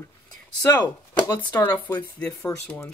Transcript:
So, let's start off with the first one.